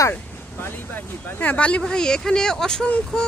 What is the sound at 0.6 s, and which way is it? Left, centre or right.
Speech, left.